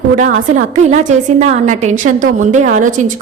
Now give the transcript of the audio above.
కూడా అసలు అక్క ఇలా చేసిందా అన్న టెన్షన్తో ముందే ఆలోచించుకు.